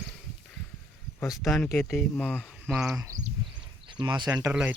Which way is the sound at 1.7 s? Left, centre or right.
Centre.